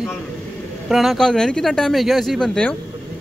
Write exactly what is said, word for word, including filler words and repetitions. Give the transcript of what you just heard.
पुराना काल ग्रां। कितना टाइम हो गया इसी बनते हो?